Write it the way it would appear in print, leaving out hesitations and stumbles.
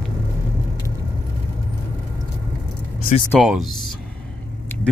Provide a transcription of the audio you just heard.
See stores.